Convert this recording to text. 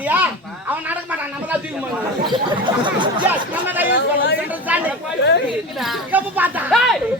அவன் நடக்க மாட்டான், நம்ம தான் தூக்கி போகணும். Yes, நம்ம தான் யூஸ் பண்ணணும். Central standing. எப்ப பார்த்தா? ஏய்.